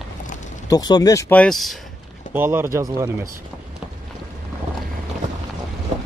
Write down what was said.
95% баалары жазылган эмес.